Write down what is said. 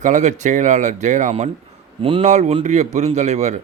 கழகச் செயலாளர் ஜெயராமன், முன்னாள் ஒன்றிய பெருந்தலைவர்.